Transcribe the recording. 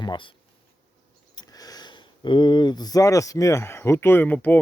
Зараз ми готуємо.